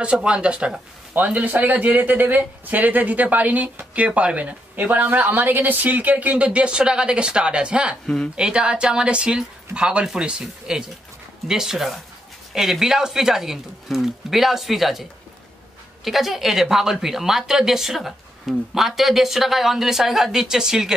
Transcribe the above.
1250 টাকা। অঞ্জলি শাড়ি যে রেটে দেবে সে রেটে দিতে পারিনি, কেউ পারবে না। এবার আমরা আমাদের কিন্তু সিল্কের কিন্তু 150 টাকা থেকে স্টার্ট আছে। হ্যাঁ, এটা হচ্ছে আমাদের সিল্ক, ভাগলপুরের সিল্ক, এই যে 150 টাকা। এই যে ব্লাউজ পিস আছে কিন্তু, ব্লাউজ পিস আছে, ঠিক আছে। এই যে ভাগলপুর মাত্র 150 টাকা, মাত্র 150 টাকায় অঞ্জলি শাড়ি ঘর দিচ্ছে সিল্কের।